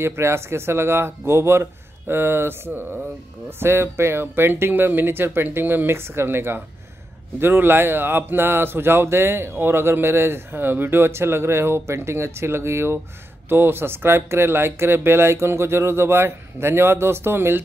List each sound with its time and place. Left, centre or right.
0.0 s speech: right